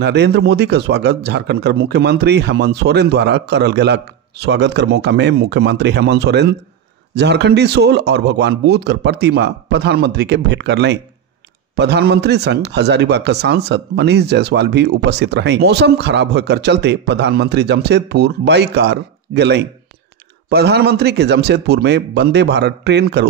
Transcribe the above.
नरेंद्र मोदी का स्वागत झारखंड कर मुख्यमंत्री हेमंत सोरेन द्वारा करल गेलक। स्वागत कर मौका में मुख्यमंत्री हेमंत सोरेन झारखंडी सोल और भगवान बुद्ध कर प्रतिमा प्रधानमंत्री के भेंट कर लें। प्रधानमंत्री संग हजारीबाग का सांसद मनीष जायसवाल भी उपस्थित रहे। मौसम खराब होकर चलते प्रधानमंत्री जमशेदपुर बाई कार गए। प्रधानमंत्री के जमशेदपुर में वंदे भारत ट्रेन कर।